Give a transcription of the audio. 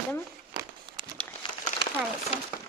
Hər neysə.